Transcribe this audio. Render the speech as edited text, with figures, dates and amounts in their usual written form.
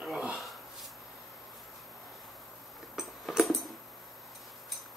Ugh.